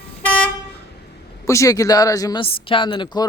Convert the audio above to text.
Bu şekilde aracımız kendini koru.